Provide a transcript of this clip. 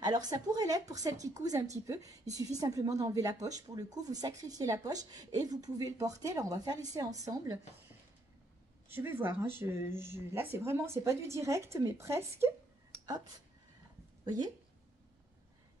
Alors ça pourrait l'être pour celles qui cousent un petit peu. Il suffit simplement d'enlever la poche. Pour le coup, vous sacrifiez la poche et vous pouvez le porter. Alors on va faire l'essai ensemble. Je vais voir, hein, là c'est vraiment, c'est pas du direct, mais presque. Hop, vous voyez?